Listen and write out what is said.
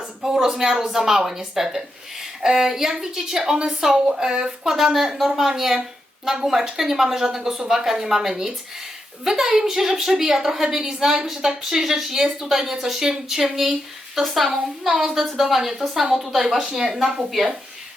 Pół rozmiaru za małe niestety. Jak widzicie, one są wkładane normalnie na gumeczkę, nie mamy żadnego suwaka, nie mamy nic. Wydaje mi się, że przebija trochę bielizna, jakby się tak przyjrzeć, jest tutaj nieco ciemniej. To samo, no zdecydowanie to samo tutaj właśnie na pupie.